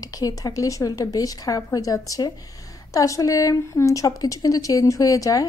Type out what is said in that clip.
খেয়ে থাকলে শরীরটা বেশ খারাপ হয়ে যাচ্ছে। তা আসলে সব কিছু কিন্তু চেঞ্জ হয়ে যায়।